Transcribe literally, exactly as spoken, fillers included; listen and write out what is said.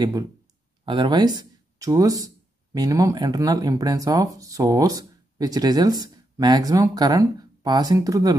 Otherwise, choose minimum internal impedance of source which results maximum current passing through the.